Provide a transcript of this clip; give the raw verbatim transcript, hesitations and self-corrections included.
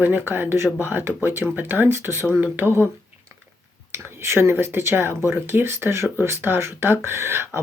Виникає дуже багато потім питань стосовно того, що не вистачає або років стажу, стажу, так,